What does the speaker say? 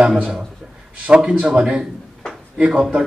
लामो छ, सकिन्छ भने एक हप्ता।